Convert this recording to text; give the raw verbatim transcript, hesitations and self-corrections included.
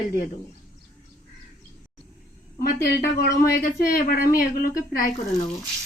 তেল দিয়ে দেবো। আমার তেলটা গরম হয়ে গেছে, এবার আমি এগুলোকে ফ্রাই করে নেব।